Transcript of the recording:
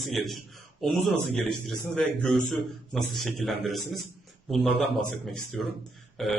Gelişir. Omuzu nasıl geliştirirsiniz veya göğsü nasıl şekillendirirsiniz? Bunlardan bahsetmek istiyorum.